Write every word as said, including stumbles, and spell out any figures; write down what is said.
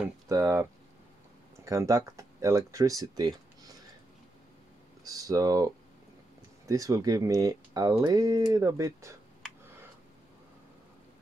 Uh, conduct electricity. So this will give me a little bit.